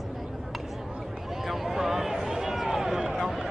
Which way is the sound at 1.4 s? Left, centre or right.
Centre.